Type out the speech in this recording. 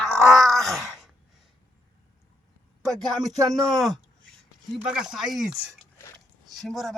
बघा मित्रांनो, ही बघा साईज शिंबोरा.